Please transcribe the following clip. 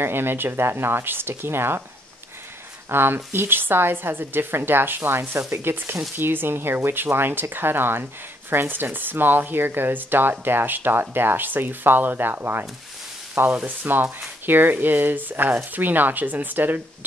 Image of that notch sticking out. Each size has a different dashed line, so if it gets confusing here which line to cut on, for instance, small here goes dot, dash, dot, dash, so you follow that line. Follow the small. Here is 3 notches. Instead of